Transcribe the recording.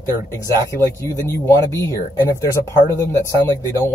They're exactly like you, then you want to be here. And if there's a part of them that sound like they don't